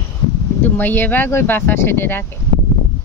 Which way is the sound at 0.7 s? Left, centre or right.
Left.